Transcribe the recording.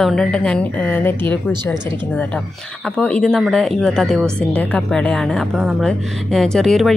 അതുകൊണ്ടാണ് ഞാൻ നെറ്റിയിൽ കുരിശ് വരച്ചിരിക്കുന്നത് കേട്ടോ. അപ്പോൾ ഇത് നമ്മുടെ യൂദാ തദേവൂസിന്റെ കപ്പേളയാണ്. അപ്പോൾ നമ്മൾ ചെറിയൊരു വഴി.